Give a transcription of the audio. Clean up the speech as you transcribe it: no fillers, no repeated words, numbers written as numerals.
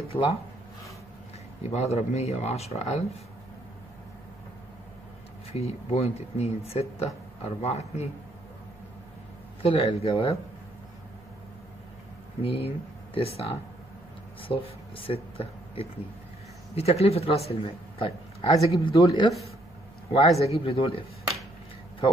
يطلع، يبقى هضرب 110,000 في 0.2642، طلع الجواب 29062. دي تكلفة رأس المال. طيب عايز أجيب لدول F وعايز أجيب لدول F.